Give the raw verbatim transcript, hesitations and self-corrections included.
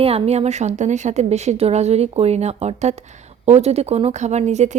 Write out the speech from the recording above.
আমি আমার সন্তানের সাথে বেশি জোরাজুরি করি না, অর্থাৎ ও যদি কোনো খাবার নিজে থেকে।